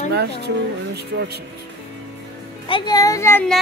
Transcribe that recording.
Smash 2 instructions.